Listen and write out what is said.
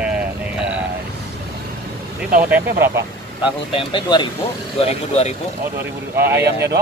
Nih guys. Ini tahu tempe berapa? Tahu tempe 2000, 2000, 2000. Oh, 2000. Oh, ayamnya doang.